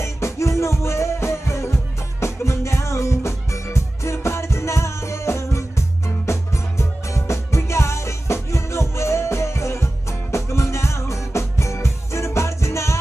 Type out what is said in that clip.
You know where. Come on down to the party tonight. Yeah. We got it, you know where. Come on down to the party tonight.